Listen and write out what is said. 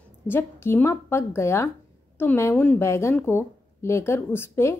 जब कीमा पक गया तो मैं उन बैगन को लेकर उस पे।